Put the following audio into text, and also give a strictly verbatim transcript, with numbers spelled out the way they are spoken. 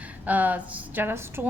যারা স্টোন।